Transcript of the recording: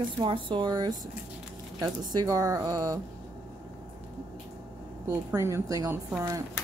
SmartSource has a cigar little premium thing on the front.